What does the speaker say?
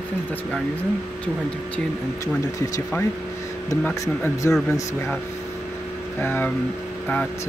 That we are using 210 and 255. The maximum absorbance we have at